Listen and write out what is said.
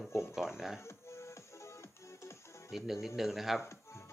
กลุ่มก่อนนะ นิดนึงนิดนึงนะครับ